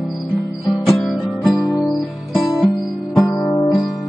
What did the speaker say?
(no speech)